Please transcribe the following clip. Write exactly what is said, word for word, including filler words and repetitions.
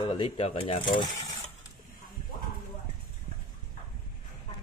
Clip cho cả nhà coi.